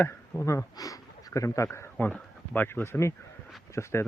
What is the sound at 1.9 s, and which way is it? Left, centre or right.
Speech, left.